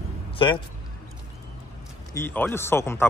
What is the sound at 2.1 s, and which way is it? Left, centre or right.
Speech, centre.